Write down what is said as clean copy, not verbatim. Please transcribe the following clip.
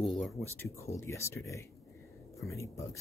Or was too cold yesterday for many bugs.